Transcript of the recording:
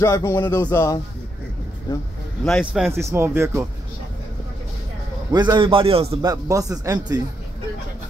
Driving one of those nice fancy small vehicle. Where's everybody else? The bus is empty.